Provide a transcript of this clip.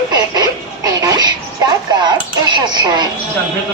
30 টাকা এসেছে।